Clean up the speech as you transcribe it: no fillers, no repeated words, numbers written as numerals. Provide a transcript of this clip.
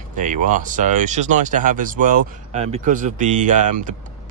There you are. So it's just nice to have as well, and because of the